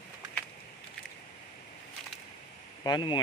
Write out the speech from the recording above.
Paano mo?